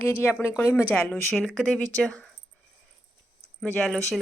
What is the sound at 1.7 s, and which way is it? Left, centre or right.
Speech, centre.